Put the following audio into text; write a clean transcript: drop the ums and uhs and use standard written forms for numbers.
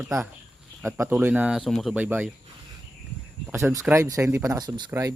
At patuloy na sumusubaybay. Pakisubscribe sa hindi pa nakasubscribe.